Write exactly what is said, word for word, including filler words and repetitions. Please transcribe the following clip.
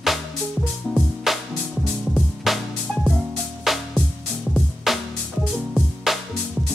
(no speech)